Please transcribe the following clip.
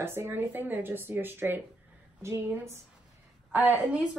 Or anything, they're just your straight jeans. And these